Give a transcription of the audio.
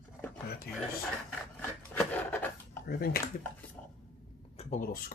Matthews ribbon kit. A couple little